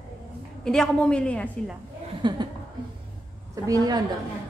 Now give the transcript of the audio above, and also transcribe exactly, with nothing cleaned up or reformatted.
Hindi ako bumili ha, sila. Sabihin nila, ang dami.